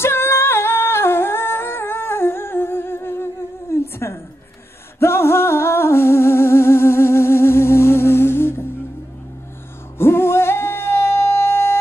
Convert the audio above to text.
You learned the hard way.